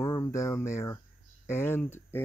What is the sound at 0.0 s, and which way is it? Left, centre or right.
Speech, centre.